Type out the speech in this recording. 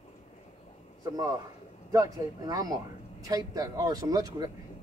Some duct tape, and I'm gonna tape that, or some electrical tape.